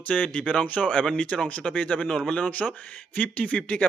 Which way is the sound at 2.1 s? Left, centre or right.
Centre.